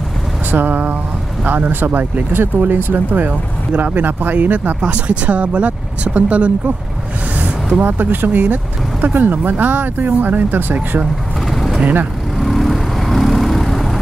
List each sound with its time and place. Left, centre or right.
0.5 s speech: right
4.8 s speech: right
7.8 s speech: right
11.5 s vehicle: centre
11.8 s speech: right
12.4 s vehicle: centre